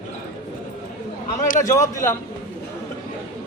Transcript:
আমরা এটা জবাব দিলাম।